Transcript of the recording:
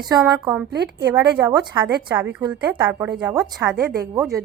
আমার কমপ্লিট। এবারে যাব ছাদের চাবি খুলতে, তারপরে যাব ছাদে, দেখব যদি।